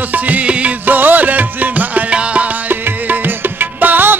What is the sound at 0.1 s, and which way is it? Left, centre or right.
Music, right.